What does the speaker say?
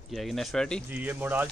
ये आएगी next variety. जी, ये मोडाल।